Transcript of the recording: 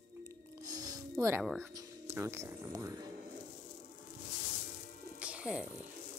Whatever. I don't care anymore. Okay.